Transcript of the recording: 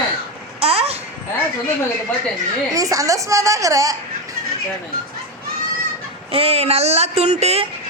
ஆ? சந்தோஷமா இருக்கிறத பார்த்தியா நீ? நீ சந்தோஷமா தான் இருக்கிற. அதானே. ஏய், நல்லா துண்டு.